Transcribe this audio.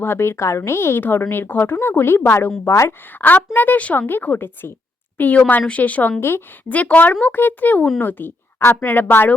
প্রভাবের কারণে এই ধরনের ঘটনাগুলি বারংবার আপনাদের সঙ্গে ঘটেছে। প্রিয় মানুষের সঙ্গে যে কর্মক্ষেত্রে উন্নতি, আপনারা।